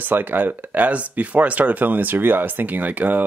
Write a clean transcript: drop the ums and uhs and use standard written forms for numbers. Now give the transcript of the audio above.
It's like, as before I started filming this review, I was thinking like,